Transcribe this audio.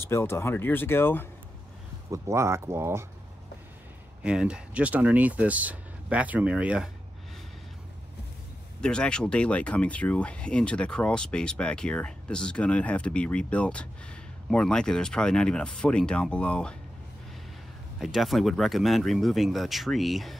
Built 100 years ago with block wall, and just underneath this bathroom area, there's actual daylight coming through into the crawl space back here. This is going to have to be rebuilt. More than likely, there's probably not even a footing down below. I definitely would recommend removing the tree.